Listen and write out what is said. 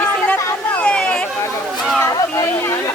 Sinatuloy eh.